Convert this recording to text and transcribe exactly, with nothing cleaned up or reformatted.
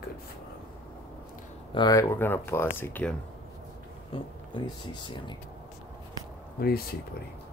Good for him. All right, we're gonna pause again. Oh, what do you see, Sammy? What do you see, buddy?